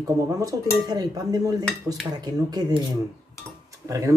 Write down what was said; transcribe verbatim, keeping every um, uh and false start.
Como vamos a utilizar el pan de molde, pues para que no quede, para que no